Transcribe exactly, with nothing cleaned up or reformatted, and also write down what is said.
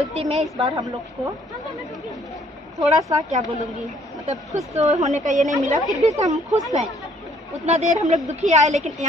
में इस बार हम लोग को थोड़ा सा क्या बोलूँगी, मतलब खुश तो होने का ये नहीं मिला, फिर भी हम खुश हैं। उतना देर हम लोग दुखी आए, लेकिन।